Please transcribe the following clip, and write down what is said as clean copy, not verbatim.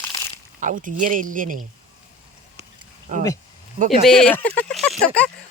ಅವು ತೀಯರೆ ಇಲ್ಲೇನೆ. ಇಬೆ.